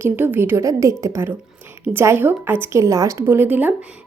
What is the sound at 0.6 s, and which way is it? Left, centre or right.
Speech, right.